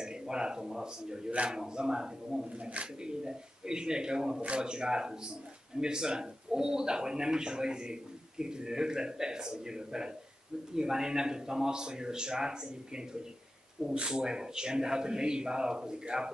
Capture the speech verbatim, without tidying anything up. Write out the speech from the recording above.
Egy barátommal, azt mondja, hogy ő lenn van Zamárdiban, mondom neki, hogy figyelj ide, én is megyek le holnap a Balacsira, átúszom. Nem jössz velem? Ó, de hogy nem, micsoda izé, kitűnő ötlet, persze, hogy jövök veled. Nyilván én nem tudtam azt, hogy ez a srác egyébként, hogy úszó-e vagy sem, de hát hogyha így vállalkozik rá,